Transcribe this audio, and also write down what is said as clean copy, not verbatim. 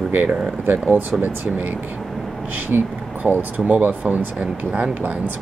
Aggregator that also lets you make cheap calls to mobile phones and landlines.